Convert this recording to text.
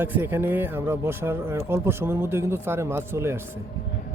লাগছে এখানে আমরা বসার অল্প সময়ের মধ্যে কিন্তু চারে মাছ চলে আসছে।